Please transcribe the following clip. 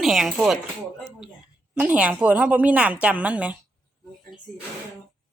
แห้งโพด โพดเลยบ่อยาก มันแห้งโพดเฮาบ่มีน้ำจ้ำมันแหม อันสีมันยัง